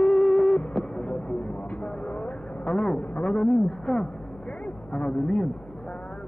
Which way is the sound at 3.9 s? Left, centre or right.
Centre.